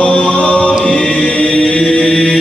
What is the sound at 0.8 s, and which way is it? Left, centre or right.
Mantra, left.